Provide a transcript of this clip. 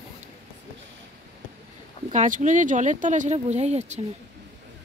গাছগুলো যে জলের তলায় সেটা বোঝাই যাচ্ছে না।